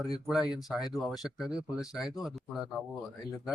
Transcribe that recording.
ಅವರಿಗೆ ಕೂಡ ಏನ್ ಸಹಾಯದ ಅವಶ್ಯಕತೆ ಇದೆ, ಪೊಲೀಸ್ ಸಹಾಯದ, ಅದು ಕೂಡ ನಾವು ಇಲ್ಲಿಂದ.